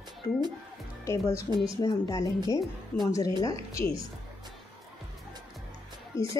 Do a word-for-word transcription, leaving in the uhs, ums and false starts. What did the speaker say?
To table spoon इसमें हम डालेंगे मोज़रेला चीज़। इसे।